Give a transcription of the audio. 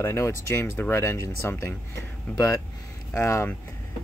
I know it's James the Red Engine something, but.